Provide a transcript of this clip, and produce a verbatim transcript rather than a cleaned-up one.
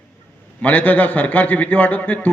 मला तर त्या सरकारची भीती वाटत नाही.